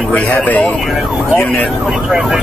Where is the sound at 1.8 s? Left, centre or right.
Centre.